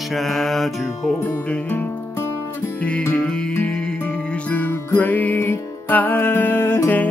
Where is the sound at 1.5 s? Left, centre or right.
Left.